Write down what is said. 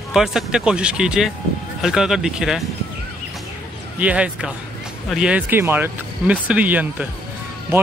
पढ़ सकते, कोशिश कीजिए, हल्का हल्का दिख ही रहा है। ये है इसका और ये है इसकी इमारत, मिस्री यंत्र। बहुत।